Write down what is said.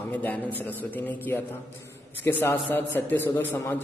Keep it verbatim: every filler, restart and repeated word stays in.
स्वामी दयानंद सरस्वती ने किया था। इसके साथ साथ सत्यशोधक समाज।